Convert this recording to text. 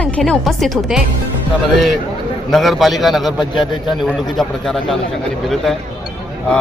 संख्येने उपस्थित होते. त्यामध्ये नगरपालिका, नगरपंचायतीच्या निवडणुकीच्या प्रचाराच्या अनुषंगाने फिरत आहे.